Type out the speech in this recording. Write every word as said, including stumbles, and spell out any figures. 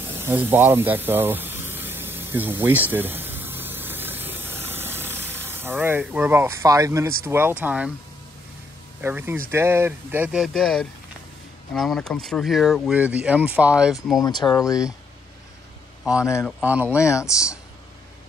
This bottom deck though is wasted. All right, we're about five minutes dwell time. Everything's dead, dead, dead, dead. And I'm gonna come through here with the M five momentarily on, an, on a Lance.